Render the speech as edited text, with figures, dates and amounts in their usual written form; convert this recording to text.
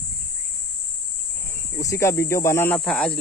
उसी का वीडियो बनाना था आज।